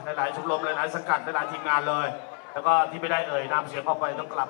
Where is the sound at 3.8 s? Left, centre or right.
Centre.